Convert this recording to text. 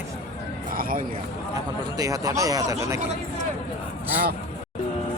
হয়নি। এখন পর্যন্ত এই হাতে একটা, এই হাতে একটা নাকি? হ্যাঁ।